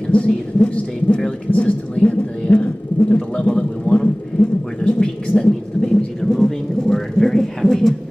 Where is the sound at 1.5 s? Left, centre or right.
Left; by 8.0 s centre.